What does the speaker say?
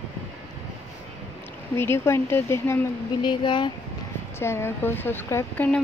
Video को अंत तक देखना मत भूलिएगा, चैनल को सब्सक्राइब करना।